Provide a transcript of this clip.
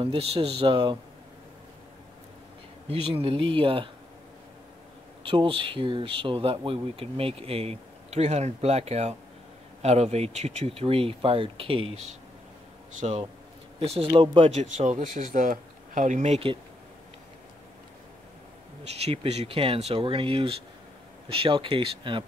And this is using the Lee tools here, so that way we can make a 300 blackout out of a 223 fired case. So this is low budget, so this is the how to make it as cheap as you can. So we're going to use a shell case and a